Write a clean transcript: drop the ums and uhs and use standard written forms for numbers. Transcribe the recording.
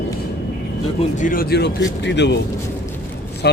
দেখুন 0050 দেবো।